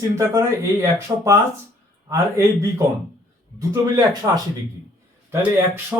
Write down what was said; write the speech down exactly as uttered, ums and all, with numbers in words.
চিন্তা করে এই একশো পাঁচ আর এই বি কোণ দুটো মিলে একশো আশি ডিগ্রি, তাহলে একশো।